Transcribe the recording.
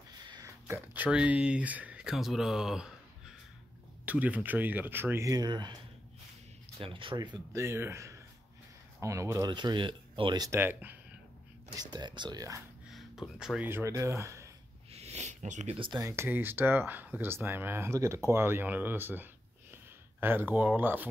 Got the trays. It comes with two different trays. Got a tray here, then a tray for there. I don't know what other tray is. Oh, they stack. They stack. So yeah, putting trays right there. Once we get this thing caged out, look at this thing, man. Look at the quality on it. Listen, I had to go all out for